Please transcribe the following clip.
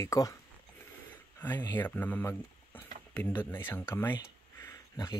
Ko. Ay, ang hirap naman magpindot na isang kamay.